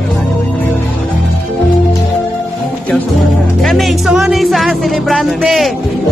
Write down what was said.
Kani igsuon ni sa celebrante.